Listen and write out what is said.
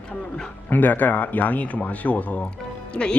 근데 약간 양이 좀 아쉬워서. 그러니까.